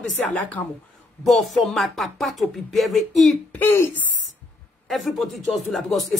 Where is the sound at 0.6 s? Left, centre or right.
Left.